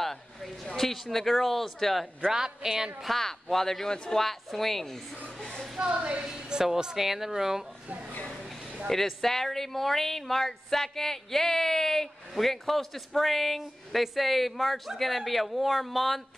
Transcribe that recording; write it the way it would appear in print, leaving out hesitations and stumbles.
Teaching the girls to drop and pop while they're doing squat swings. So we'll scan the room. It is Saturday morning, March 2nd. Yay! We're getting close to spring. They say March is going to be a warm month.